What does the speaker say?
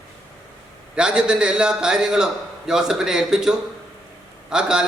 രാജ്യത്തിന്റെ എല്ലാ കാര്യങ്ങളും ജോസഫിനെ ഏൽപ്പിച്ചു. ആ കാലത്ത്.